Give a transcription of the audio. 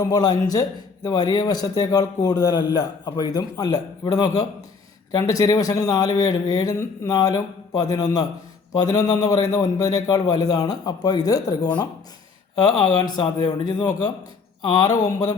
5, ഇത് വലിയ വശത്തേക്കാൾ കൂടുതലല്ല, അപ്പോൾ ഇതും അല്ല. ഇവിടെ നോക്കുക, രണ്ട് ചെറിയ വശങ്ങൾ 4 7 7 4 11. 11 എന്ന് പറയുന്നത് 9-നേക്കാൾ വലുതാണ്. അപ്പോൾ ഇത് ത്രികോണം ആകാൻ സാധ്യതയുണ്ട്. ഇത് നോക്കുക, 6 9.